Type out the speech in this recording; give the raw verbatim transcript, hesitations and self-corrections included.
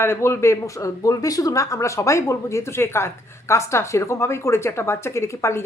বলবে বলবে শুধু না, আমরা সবাই বলবো, যেহেতু সে কাজটা সেরকমভাবেই করেছে, একটা বাচ্চাকে রেখে পালিয়ে।